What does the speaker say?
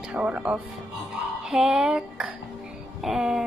Tower of Heck. And